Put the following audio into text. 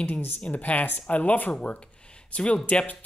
Paintings in the past. I love her work. It's a real depth.